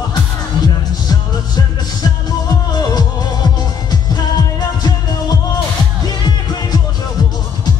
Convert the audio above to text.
燃烧了整个沙漠。太阳见了我，也会躲着我。